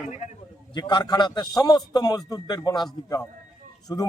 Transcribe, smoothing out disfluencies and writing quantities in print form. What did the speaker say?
যে কারখানাতে সমস্ত মজদুরদের বোনাস দিতে হবে। শুধু।